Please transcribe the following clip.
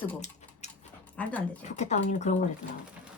쓰고. 말도 안 되지. 좋겠다 언니는 그런 거랬더라.